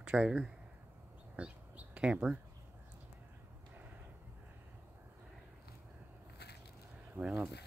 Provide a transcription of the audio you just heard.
Trailer or camper. Well,